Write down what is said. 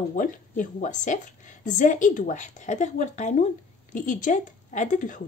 الأول اللي هو 0 زائد 1. هذا هو القانون لإيجاد عدد الحدود.